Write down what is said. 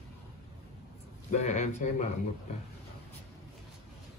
Đây em sẽ mở một.